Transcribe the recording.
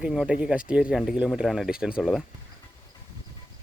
ഇങ്ങോട്ടേക്ക് കഷ്ടി ഒരു 2 കിലോമീറ്ററാണ് ഡിസ്റ്റൻസ് ഉള്ളത്.